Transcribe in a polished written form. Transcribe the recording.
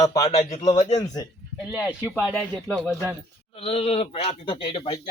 પાડા જેટલો વજન છે. એટલે શું પાડા જેટલો વજન? આ તો કેડે ભાઈ.